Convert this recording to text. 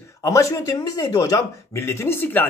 Amaç yöntemimiz neydi hocam? Milletin istiklali.